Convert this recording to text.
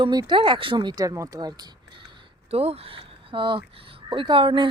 Kilometre 100 metre মতো আর কি। তো ওই কারণে।